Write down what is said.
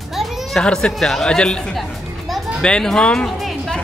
شهر 6 أجل بينهم.